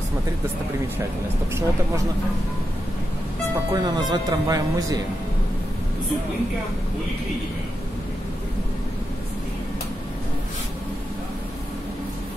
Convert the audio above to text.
Смотреть достопримечательность. Так что это можно спокойно назвать трамваем-музеем. Зупинка поліклініка.